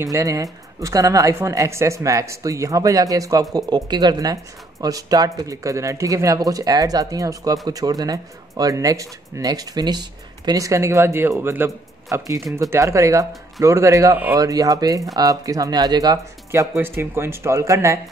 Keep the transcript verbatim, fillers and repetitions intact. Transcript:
लेने हैं, उसका नाम है iPhone x S max. तो यहाँ पर जाके इसको आपको ओके कर देना है और स्टार्ट पे क्लिक कर देना है, ठीक है। फिर यहाँ पर कुछ एड्स आती हैं, उसको आपको छोड़ देना है और next next finish finish करने के बाद ये मतलब आपकी थीम को तैयार करेगा, लोड करेगा और यहाँ पे आपके सामने आ जाएगा कि आपको इस थीम को इंस्टॉल करना है।